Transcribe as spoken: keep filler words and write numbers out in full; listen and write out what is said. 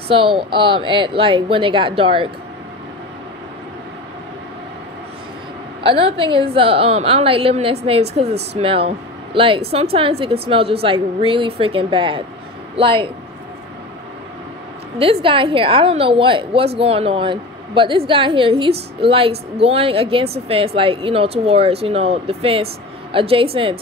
So, um, at like when it got dark. Another thing is, uh, um, I don't like living next to neighbors 'cause of the smell. Like, sometimes it can smell just like really freaking bad. Like, this guy here, I don't know what, what's going on, but this guy here, he's like going against the fence, like, you know, towards, you know, the fence adjacent.